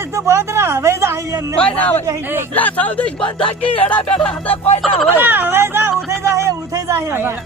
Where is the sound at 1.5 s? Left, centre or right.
Left.